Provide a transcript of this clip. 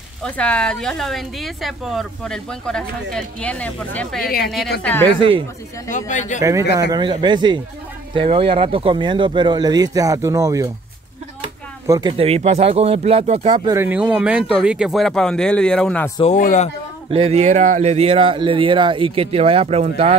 O sea, Dios lo bendice por el buen corazón que él tiene, por siempre tener esa Bessy, disposición de ayudar a los permítame, permítame. Bessy, te veo ya ratos comiendo, pero le diste a tu novio. Porque te vi pasar con el plato acá, pero en ningún momento vi que fuera para donde él le diera una soda, le diera, y que te vaya a preguntar.